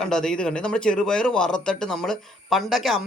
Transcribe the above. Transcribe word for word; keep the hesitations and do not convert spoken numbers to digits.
കണ്ടോ, ഇത് കണ്ടോ, നമ്മൾ ചെറുപയർ വറുത്തിട്ട് നമ്മൾ പണ്ടൊക്കെ.